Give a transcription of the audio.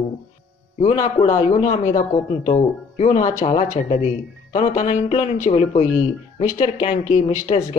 యూనా కూడా యూన్హా మీద కోపంతో, యూన్హా చాలా చెడ్డది, తను తన ఇంట్లో నుంచి వెళ్ళిపోయి మిస్టర్ క్యాంగ్కి మిస్ట్రెస్గా.